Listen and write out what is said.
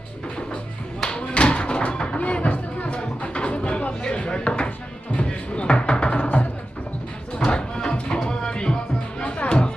Nie, na 14. Tak. No tak.